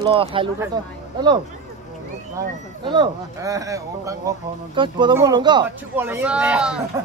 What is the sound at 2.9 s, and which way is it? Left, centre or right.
Speech, centre.